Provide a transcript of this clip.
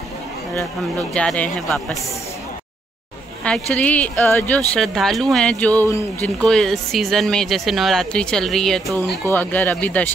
और अब हम लोग जा रहे हैं वापस। एक्चुअली जो श्रद्धालु हैं, जिनको इस सीज़न में जैसे नवरात्रि चल रही है, तो उनको अगर अभी दर्शन